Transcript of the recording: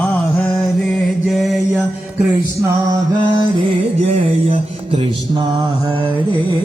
Hare Jaya Krishna Hare Jaya Krishna Hare.